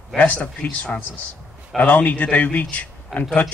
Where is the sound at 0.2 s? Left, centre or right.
Left.